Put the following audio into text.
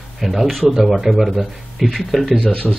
And also the whatever the difficulties associated.